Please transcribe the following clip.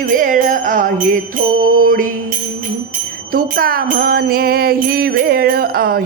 वेळ आहे थोडी, तुका म्हणे ही वेळ आहे.